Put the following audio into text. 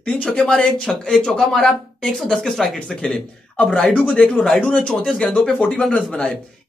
3 छक्के मारे, एक चौका मारा, 110 के स्ट्राइक रेट से खेले। अब रायडू को देख लो, रायडू ने 34 गेंदों पे 41 रन बनाए।